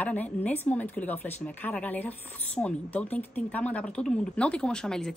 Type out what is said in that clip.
Né? Nesse momento que eu ligar o flash na minha cara, a galera some. Então tem que tentar mandar pra todo mundo. Não tem como eu chamar eles aqui.